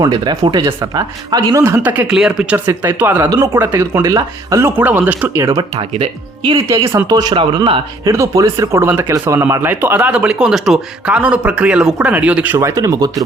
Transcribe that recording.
ಕೊಂಡಿದ್ರೆ footages ಅನ್ನ, ಆಗ ಇನ್ನೊಂದು ಹಂತಕ್ಕೆ ಕ್ಲಿಯರ್ ಪಿಕ್ಚರ್ ಸಿಗ್ತಾ ಇತ್ತು. ಆದ್ರೆ ಅದನ್ನು ಕೂಡ ತೆಗೆದುಕೊಂಡಿಲ್ಲ. ಅಲ್ಲೂ ಕೂಡ ಒಂದಷ್ಟು ಎಡವಟ್ಟಾಗಿದೆ. ಈ ರೀತಿಯಾಗಿ ಸಂತೋಷ್ ರಾವ್ರನ್ನ ಹಿಡಿದು ಪೊಲೀಸರು ಕೊಡುವಂತ ಕೆಲಸವನ್ನ ಮಾಡಲಾಯಿತು. ಅದಾದ ಬಳಿಕ ಒಂದಷ್ಟು ಕಾನೂನು ಪ್ರಕ್ರಿಯೆ ಎಲ್ಲವೂ ಕೂಡ ನಡೆಯೋದಕ್ಕೆ ಶುರುವಾಯಿತು, ನಿಮಗೆ.